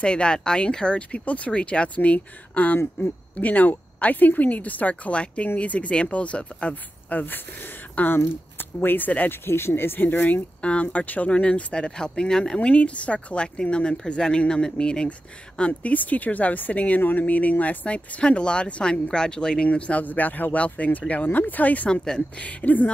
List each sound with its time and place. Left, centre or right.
0.0 s a woman's voice: centre; by 9.4 s left
9.4 s speech: left
10.6 s speech: left
12.5 s a woman's voice: left